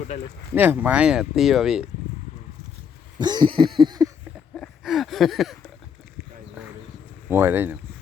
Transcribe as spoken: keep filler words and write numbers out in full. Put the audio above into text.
ได้เลย เนี่ยไม้อะตีป่ะพี่ ได้เลย มวยได้เนี่ย